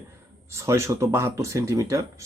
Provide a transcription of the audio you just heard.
672 centimetre.